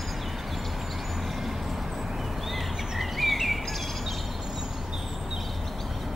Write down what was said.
(no speech)